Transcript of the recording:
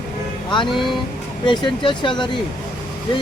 आणि पेशंटच्या शेजारी जे.